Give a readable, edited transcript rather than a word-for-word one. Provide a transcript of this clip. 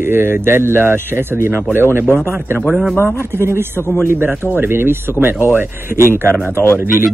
Dell'ascesa di Napoleone Bonaparte. Napoleone Bonaparte viene visto come un liberatore, viene visto come eroe, incarnatore di